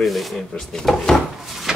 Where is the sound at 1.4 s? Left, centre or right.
Centre.